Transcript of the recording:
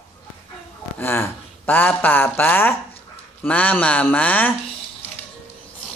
Pa, pa, pa. Ma, ma, ma.